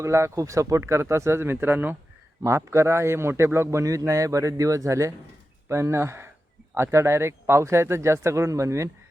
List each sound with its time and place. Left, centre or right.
0.0 s a man's voice: right
2.4 s a man's voice: right